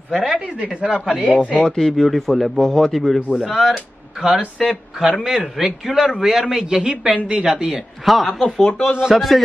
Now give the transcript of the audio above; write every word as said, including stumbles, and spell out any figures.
Varieties देखें sir आप खाली एक से एक। बहुत ही ब्यूटीफुल है, बहुत ही ब्यूटीफुल है। सर घर से घर में रेगुलर वेयर में यही पहन दी जाती है। हाँ, आपको फोटोज वगैरह में सबसे।